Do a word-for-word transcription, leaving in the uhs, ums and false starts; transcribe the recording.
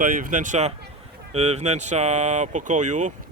Tutaj wnętrza, y, wnętrza pokoju.